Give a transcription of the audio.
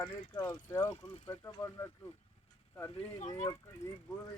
అనేక సేవకులు పెట్టబడినట్లు తండ్రి, నీ యొక్క ఈ భూమి.